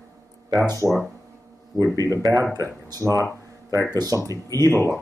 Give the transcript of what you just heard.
That's what would be the bad thing. It's not that there's something evil.